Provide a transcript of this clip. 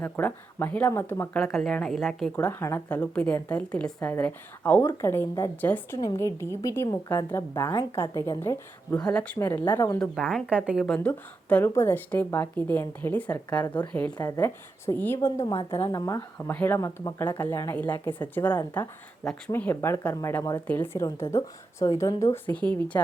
ಕೂಡ ಮಹಿಳಾ ಮತ್ತು ಮಕ್ಕಳ ಕಲ್ಯಾಣ ಇಲಾಖೆ ಕೂಡ ಹಣ ತಲುಪಿದೆ ಅಂತ ಇಲ್ಲಿ ತಿಳಿಸ್ತಾ ಇದ್ದಾರೆ. ಅವ್ರ ಕಡೆಯಿಂದ ಜಸ್ಟ್ ನಿಮಗೆ DBT ಮುಖಾಂತರ ಬ್ಯಾಂಕ್ ಖಾತೆಗೆ, ಅಂದರೆ ಗೃಹಲಕ್ಷ್ಮಿಯರೆಲ್ಲರ ಒಂದು ಬ್ಯಾಂಕ್ ಖಾತೆಗೆ ಬಂದು ತಲುಪೋದಷ್ಟೇ ಬಾಕಿ ಇದೆ ಅಂತ ಹೇಳಿ ಸರ್ಕಾರದವ್ರು ಹೇಳ್ತಾ ಇದ್ದಾರೆ. ಸೊ ಈ ಒಂದು ಮಾತನ್ನು ನಮ್ಮ ಮಹಿಳಾ ಮತ್ತು ಮಕ್ಕಳ ಕಲ್ಯಾಣ ಇಲಾಖೆ ಸಚಿವರಂತ ಲಕ್ಷ್ಮೀ ಹೆಬ್ಬಾಳ್ಕರ್ ಮೇಡಮ್ ಅವರು ತಿಳಿಸಿರುವಂಥದ್ದು. ಸೊ ಇದೊಂದು ಸಿಹಿ ವಿಚಾರ.